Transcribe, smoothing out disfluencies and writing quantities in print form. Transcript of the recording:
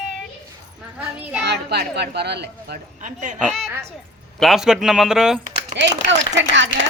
పాడు పాడు పాడు, పర్వాలే పాడు. క్లాప్స్ కొట్టినాం అందరూ. ఏ ఇంకా వచ్చండి. ఆగు.